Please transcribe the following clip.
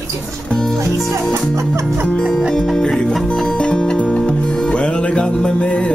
Here you go. Well, I got my mail.